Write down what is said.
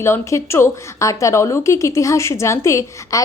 মিলনক্ষেত্র আর তার অলৌকিক ইতিহাস জানতে।